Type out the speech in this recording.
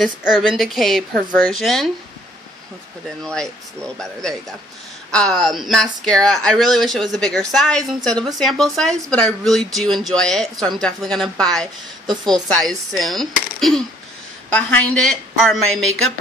This Urban Decay Perversion. Let's put it in the lights a little better. There you go. Mascara. I really wish it was a bigger size instead of a sample size, but I really do enjoy it, so I'm definitely going to buy the full size soon. Behind it are my makeup